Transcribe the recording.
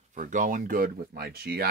for going good with my G.I.